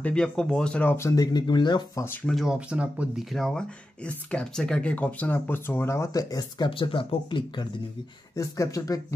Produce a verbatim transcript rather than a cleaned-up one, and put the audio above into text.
पे भी आपको बहुत सारा ऑप्शन देखने को मिल जाएगा। फर्स्ट में जो ऑप्शन आपको दिख रहा होगा इस कैप्चर करके एक ऑप्शन आपको शो हो रहा होगा, तो इस कैप्चर पे आपको क्लिक कर देनी होगी। इस कैप्चर पे।